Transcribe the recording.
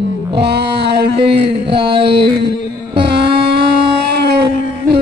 Bali.